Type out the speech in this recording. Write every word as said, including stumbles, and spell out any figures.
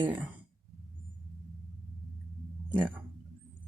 เนี่ย